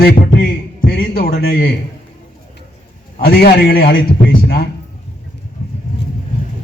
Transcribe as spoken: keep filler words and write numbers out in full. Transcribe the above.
இதை பற்றி தெரிந்த உடனேயே அதிகாரிகளை அழைத்து பேசினார்.